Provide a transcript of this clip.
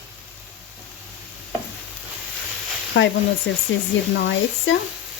Хай воно це все з'єднається.